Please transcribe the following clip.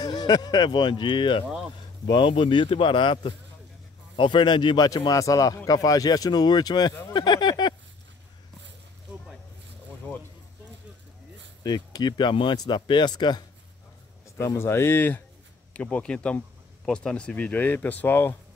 Bom dia. Bom, bonito e barato. Olha o Fernandinho bate massa lá. Cafajeste no último, hein? Tamo junto. Equipe Amantes da Pesca. Estamos aí. Daqui um pouquinho estamos postando esse vídeo aí, pessoal.